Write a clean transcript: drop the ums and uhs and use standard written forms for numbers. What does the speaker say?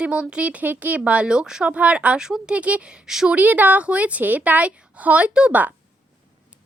প্রতিমন্ত্রী থেকে বা লোকসভার আসন থেকে সরিয়ে দেওয়া হয়েছে, তাই হয়তো বা।